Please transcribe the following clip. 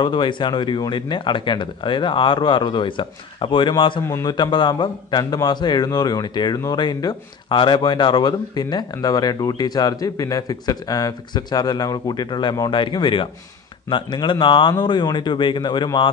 പൈസയാണ് ഒരു യൂണിറ്റിന് അടയ്ക്കേണ്ടത്. അതായത് 6 രൂപ 60 പൈസ. അപ്പോൾ ഒരു മാസം 350 ആകുമ്പം 2 മാസം 700 യൂണിറ്റ്, 700 ഇൻറ്റു 6.60-ഉം പിന്നെ എന്താ പറയുക ഡ്യൂട്ടി ചാർജ്, പിന്നെ ഫിക്സഡ് ചാർജ് എല്ലാം കൂടി കൂട്ടിയിട്ടുള്ള എമൗണ്ട് ആയിരിക്കും വരിക. നിങ്ങൾ 400 യൂണിറ്റ് ഉപയോഗിക്കുന്ന ഒരു മാസം.